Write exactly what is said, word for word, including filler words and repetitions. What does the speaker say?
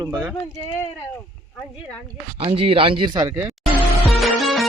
बघा. म्हणजे अंजीर, अंजीर. अंजीर, अंजीर सारखे.